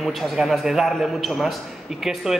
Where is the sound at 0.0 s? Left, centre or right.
Centre.